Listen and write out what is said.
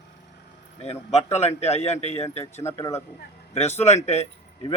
నేను బట్టలంటే అయ్యంటే ఇయ్యంటే చిన్నపిల్లలకు డ్రెస్సులంటే ఇవి.